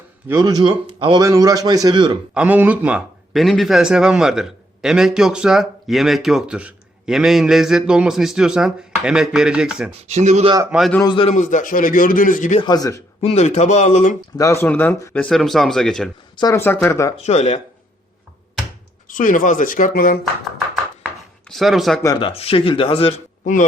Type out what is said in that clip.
Yorucu ama ben uğraşmayı seviyorum. Ama unutma, benim bir felsefem vardır. Emek yoksa yemek yoktur. Yemeğin lezzetli olmasını istiyorsan emek vereceksin. Şimdi bu da maydanozlarımız da şöyle gördüğünüz gibi hazır. Bunu da bir tabağa alalım. Daha sonradan ve sarımsağımıza geçelim. Sarımsakları da şöyle suyunu fazla çıkartmadan, sarımsaklar da şu şekilde hazır. Bunu